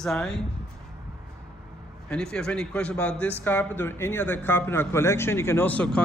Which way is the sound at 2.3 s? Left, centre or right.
Centre.